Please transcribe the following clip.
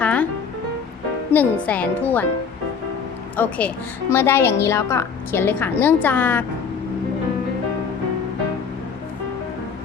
100,000ถ้วน โอเค เมื่อได้อย่างนี้แล้วก็เขียนเลยค่ะ เนื่องจาก